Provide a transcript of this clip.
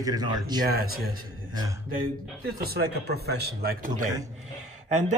An arch. Yes. Yeah. This was like a profession, like today. Okay. And